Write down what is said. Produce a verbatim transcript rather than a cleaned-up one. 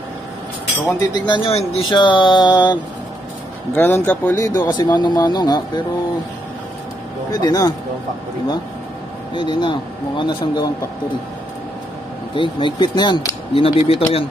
So kung titignan nyo, hindi siya ganon kapulido kasi mano-mano nga, pero pwede na. Diba? Pwede na. Mukha na siyang gawang factory. Okay, mahigpit na yan. Hindi na bibitaw yan.